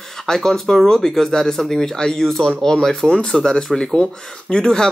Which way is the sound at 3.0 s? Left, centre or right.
Centre.